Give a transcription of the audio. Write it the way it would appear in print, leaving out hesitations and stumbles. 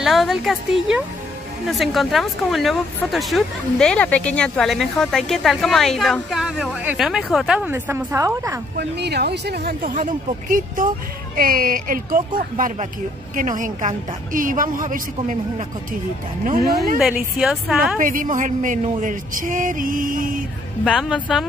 Al lado del castillo nos encontramos con el nuevo photoshoot de la pequeña actual MJ. ¿Y qué tal? ¿Cómo ha ido? Encantado. MJ, ¿dónde estamos ahora? Pues mira, hoy se nos ha antojado un poquito el coco barbecue, que nos encanta. Y vamos a ver si comemos unas costillitas, ¿no, Lola? Deliciosa. Nos pedimos el menú del cherry. Vamos, vamos.